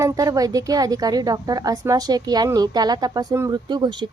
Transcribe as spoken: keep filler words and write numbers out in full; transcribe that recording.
नंतर वैद्यकीय अधिकारी डॉक्टर अस्मा शेख यांनी त्याला तपासून मृत्यू घोषित.